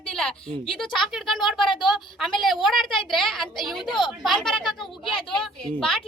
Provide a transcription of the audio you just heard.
ಇಲ್ಲ. ಇದು ಚಾಕ್ ಹಿಡ್ಕೊಂಡು ಓಡ್ ಬರೋದು, ಆಮೇಲೆ ಓಡಾಡ್ತಾ ಇದ್ರೆ ಅಂತ ಇದು ಪಾನ್ ಪರಾಗ ಉಗಿಯೋದು, ಬಾಟ್ಲಿ.